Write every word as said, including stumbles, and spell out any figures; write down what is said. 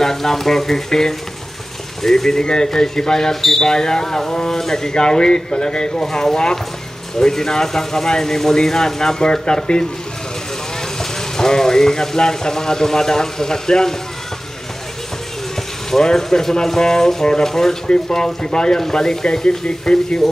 Number fifteen. Ibinigay kay Sibayan, Sibayan. Ako, nagigawit. Palagay ko hawak. O itinaas ang kamay ni Molina, number thirteen. Oh, ingat lang sa mga dumadaang sasakyan. First personal foul for the first team foul. Sibayan balik kay Kimchi. Kimchi.